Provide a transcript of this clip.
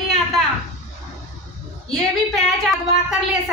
आता। ये भी पैच लगवा कर ले।